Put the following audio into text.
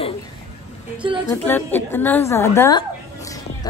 मतलब इतना ज्यादा।